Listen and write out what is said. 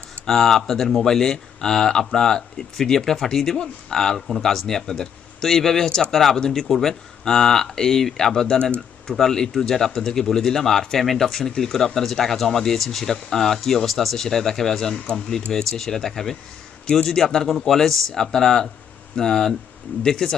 আপনাদের মোবাইলে আপনার পিডিএফটা পাঠিয়ে দেবো, আর কোনো কাজ নেই আপনাদের। তো এইভাবে হচ্ছে আপনারা আবেদনটি করবেন। এই আবেদনের total A to Z আপনাদেরকে বলে দিলাম। আর পেমেন্ট অপশনে ক্লিক করে আপনারা যে টাকা জমা দিয়েছেন সেটা কী অবস্থা আছে সেটা দেখাবে, এখন কমপ্লিট হয়েছে সেটা দেখাবে। কেউ যদি আপনার কোনো কলেজ আপনারা দেখতে চাচ্ছেন।